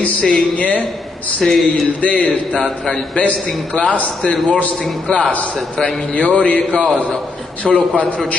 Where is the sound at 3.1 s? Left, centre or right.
Left.